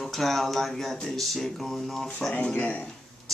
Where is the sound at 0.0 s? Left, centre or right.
Centre.